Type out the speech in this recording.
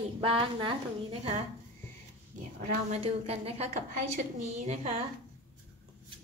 อีกบ้างนะตรงนี้นะคะ เดี๋ยวเรามาดูกันนะคะกับไพ่ชุดนี้นะคะ